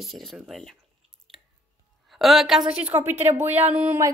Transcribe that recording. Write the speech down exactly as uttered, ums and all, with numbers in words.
Se rezolvă. Uh, ca să știți, copii, trebuia nu numai.